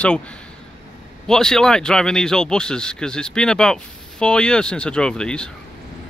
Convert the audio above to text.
So, what's it like driving these old buses? Because it's been about 4 years since I drove these.